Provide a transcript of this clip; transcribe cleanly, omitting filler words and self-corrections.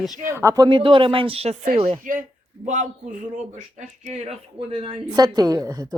А помідори менше сили. Та ще бабку зробиш, та ще й розходи на Це ти.